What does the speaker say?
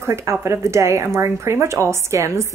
Quick outfit of the day. I'm wearing pretty much all Skims.